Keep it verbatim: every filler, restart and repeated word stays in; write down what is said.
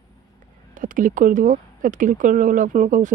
তাত ক্লিক কৰি দিব। তাত ক্লিক কৰাৰ লগে লগে আপোনালোকৰ।